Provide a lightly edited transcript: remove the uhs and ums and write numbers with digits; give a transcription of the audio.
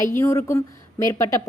500க்கும் மேற்பட்ட.